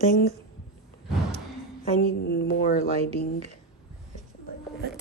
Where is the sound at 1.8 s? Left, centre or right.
Left.